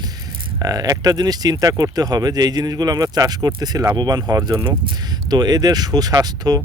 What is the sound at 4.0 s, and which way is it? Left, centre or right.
Speech, right.